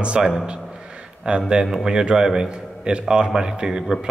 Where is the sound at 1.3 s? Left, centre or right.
Centre.